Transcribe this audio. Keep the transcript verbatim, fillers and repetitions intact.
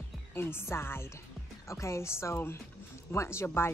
inside. Okay, so once your body